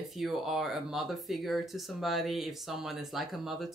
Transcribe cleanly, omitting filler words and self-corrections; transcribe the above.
If you are a mother figure to somebody, if someone is like a mother